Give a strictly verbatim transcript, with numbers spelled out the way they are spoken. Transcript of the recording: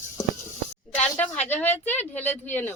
ডালটা ভাজা হয়েছে, ঢেলে ধুয়ে নেব।